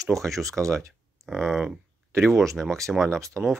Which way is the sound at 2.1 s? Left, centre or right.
Right.